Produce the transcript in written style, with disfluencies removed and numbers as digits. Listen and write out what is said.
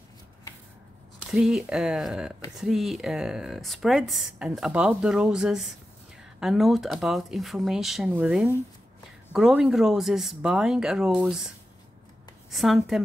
Three spreads and about the roses, a note about information within, growing roses, buying a rose, sun.